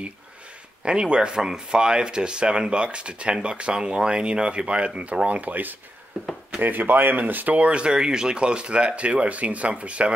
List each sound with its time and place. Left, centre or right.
0.8 s speech: centre